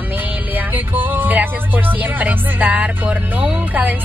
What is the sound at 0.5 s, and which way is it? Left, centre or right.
Speech, right.